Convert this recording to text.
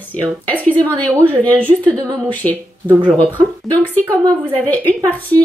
Excusez mon nez rouge, je viens juste de me moucher. Donc je reprends. Donc si comme moi vous avez une partie